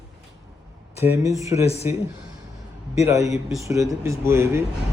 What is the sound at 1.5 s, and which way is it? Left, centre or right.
Speech, left.